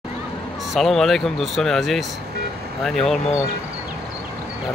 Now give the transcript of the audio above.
Салом алейкум, дӯстони азиз. Айни ҳол мо дар